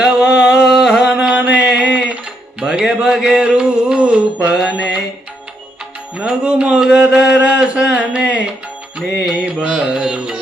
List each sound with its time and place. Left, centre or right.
0.0 s a sound: centre
4.4 s mantra: centre
6.1 s speech: centre
9.0 s music: centre